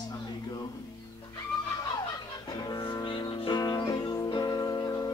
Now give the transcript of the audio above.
Amigo.